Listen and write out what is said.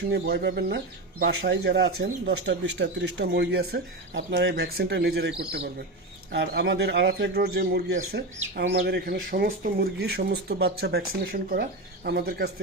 নিয়ে ভয় পাবেন না। বাসায় যারা আছেন 10টা 20টা 30টা মুরগি আছে, আপনারা এই ভ্যাকসিনটা নিজেরাই করতে পারবেন। আর আমাদের আরাফ এগ্রোর যে মুরগি আছে, আমাদের এখানে সমস্ত মুরগি সমস্ত বাচ্চা ভ্যাকসিনেশন করা আমাদের কাছ থেকে।